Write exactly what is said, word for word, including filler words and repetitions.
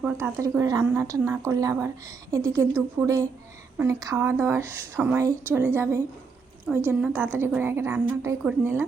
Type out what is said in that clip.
তাড়াতাড়ি করে রান্নাটা না করলে আবার এদিকে দুপুরে মানে খাওয়া দাওয়ার সময় চলে যাবে, ওই জন্য তাড়াতাড়ি করে আগে রান্নাটাই করে নিলাম।